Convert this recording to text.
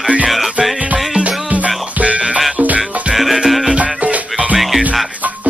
Fire, baby. We gon' make it hot.